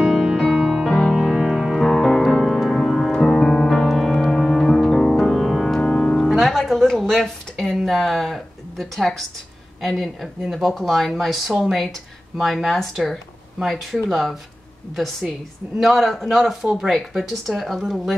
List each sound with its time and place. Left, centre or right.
0.0 s music: centre
1.1 s music: centre
1.9 s music: centre
5.8 s music: centre
6.2 s music: centre
9.8 s speech: centre